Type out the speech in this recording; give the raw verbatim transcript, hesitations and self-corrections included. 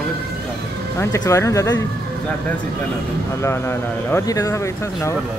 हाँ, चकसवारी ज़्यादा जी। ज़्यादा सी पहला। अल्लाह अल्लाह अल्लाह। और जी रज़ा साहब, इतना सुनाओ।